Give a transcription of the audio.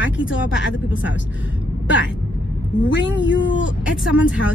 My kids are by other people's house. But when you at someone's house,